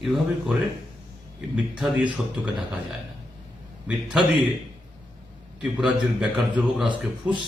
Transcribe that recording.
এভাবে করে মিথ্যা দিয়ে সত্যকে ঢাকা যায় না। মিথ্যা দিয়ে ত্রিপুরাজ্যের বেকার যুবকরা আজকে ফুস।